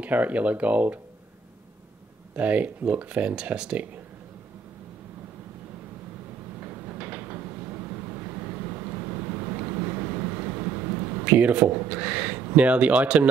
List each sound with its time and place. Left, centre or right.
0.0 s speech: right
2.3 s speech: right
6.6 s vehicle: right
9.7 s a sound: right
12.5 s speech: right